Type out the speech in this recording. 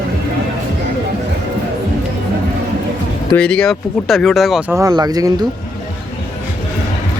তো এইদিকে আবার পুকুরটা ভিউটা দেখো অসাধারণ লাগছে কিন্তু।